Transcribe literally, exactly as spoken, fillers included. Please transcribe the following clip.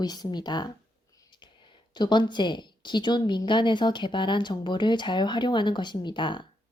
있습니다. 두 번째, 기존 민간에서 개발한 정보를 잘 활용하는 것입니다.